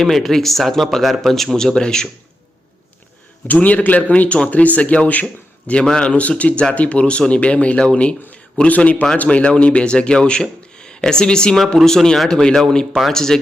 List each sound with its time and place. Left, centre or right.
0.0 s speech: centre
3.4 s a man's voice: left
5.8 s speech: centre